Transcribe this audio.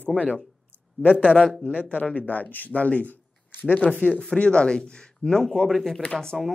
Ficou melhor. Literalidade da lei. Letra fria da lei. Não cobra interpretação, não.